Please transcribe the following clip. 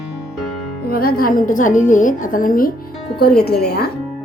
हे बघा, 10 मिनटं झालेली आहेत. आता ना मी कुकर घेतलेला आहे हा.